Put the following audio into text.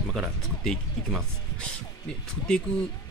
今から作っていきます。で、作っていく。